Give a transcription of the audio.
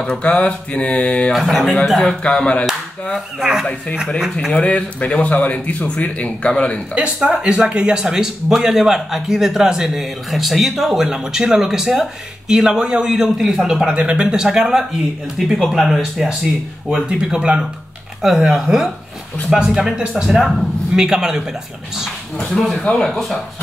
4K, tiene cámara lenta, cámara lenta, 96 frames, señores. Veremos a Valentí sufrir en cámara lenta. Esta es la que ya sabéis, voy a llevar aquí detrás en el jerseyito o en la mochila, lo que sea, y la voy a ir utilizando para de repente sacarla y el típico plano este así, o el típico plano. Básicamente esta será mi cámara de operaciones. Nos hemos dejado una cosa.